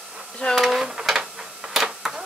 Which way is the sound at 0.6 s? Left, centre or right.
Centre.